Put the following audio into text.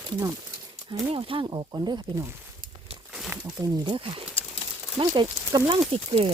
พี่น้อง หาแนวทางออกก่อนเด้อค่ะพี่น้อง ออกไปนี่เด้อค่ะ มันก็กำลังสิเกิ